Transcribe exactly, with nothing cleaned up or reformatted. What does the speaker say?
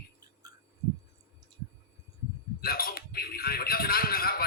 และข้อมูลให้วันนี้ครับฉะนั้นนะครับ